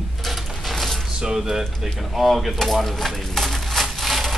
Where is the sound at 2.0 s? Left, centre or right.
Centre.